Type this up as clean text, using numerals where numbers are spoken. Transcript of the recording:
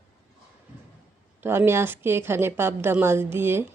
তো আমি আজকে এখানে পাবদা মাছ দিয়ে।